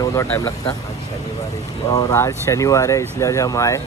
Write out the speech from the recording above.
थोड़ा टाइम लगता। आज शनिवार है इसलिए। और आज शनिवार है, इसलिए आज हम आए।